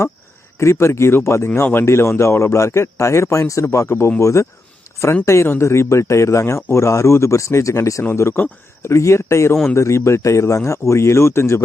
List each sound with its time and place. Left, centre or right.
0.6 s speech: left
1.5 s speech: left